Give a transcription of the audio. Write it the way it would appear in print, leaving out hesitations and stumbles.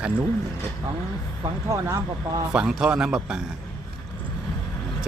คันนู้น ฝังท่อน้ำประปา ฝังท่อน้ำประปา